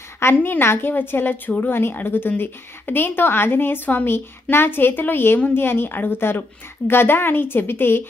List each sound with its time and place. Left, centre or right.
0.2 s a woman's voice: left